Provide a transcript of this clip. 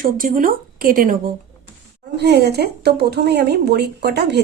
সবজিগুলো কেটে নেব। গরম হয়ে গেছে, তো প্রথমেই আমি বড়ি কটা ভেজে।